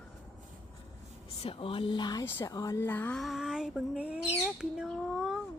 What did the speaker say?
สะออนหลาย สะออนหลาย เบิ่งแน่พี่น้อง